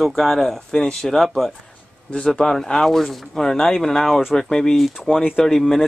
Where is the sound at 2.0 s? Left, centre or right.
Left.